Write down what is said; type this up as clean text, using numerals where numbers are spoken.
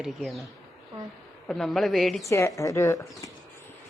ഇരിക്കുകയാണ്. അപ്പം നമ്മൾ മേടിച്ച ഒരു.